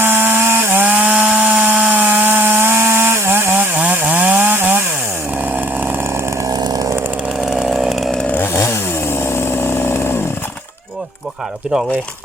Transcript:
โอ้ยบ่ขาดหรอกพี่น้องเลย